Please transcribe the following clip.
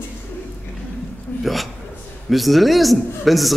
Ja, müssen Sie lesen, wenn Sie es